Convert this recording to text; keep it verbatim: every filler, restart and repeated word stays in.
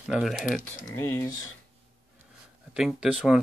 Another hit in these. I think this one.